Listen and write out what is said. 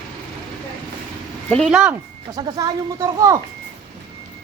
Dali lang! Sasagasaan yung motor ko!